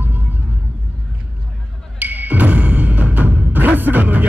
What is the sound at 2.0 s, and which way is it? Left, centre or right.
Music, right.